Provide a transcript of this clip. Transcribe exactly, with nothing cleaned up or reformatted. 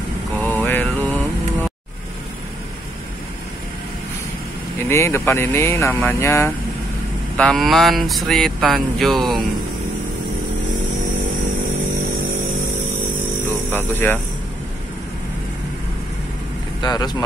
Kowe lunga. Ini depan ini namanya Taman Sri Tanjung. Tuh bagus ya. Kita harus.